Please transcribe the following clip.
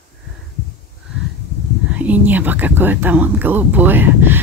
И небо какое там вон голубое.